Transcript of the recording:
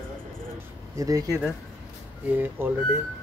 ये देखिए इधर, ये ऑलरेडी।